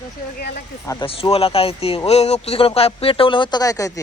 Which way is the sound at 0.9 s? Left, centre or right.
Centre.